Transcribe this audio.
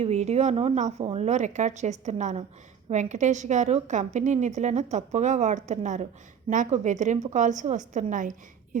ఈ వీడియోను నా ఫోన్లో రికార్డ్ చేస్తున్నాను. వెంకటేష్ గారు కంపెనీ నిధులను తప్పుగా వాడుతున్నారు. నాకు బెదిరింపు కాల్స్ వస్తున్నాయి.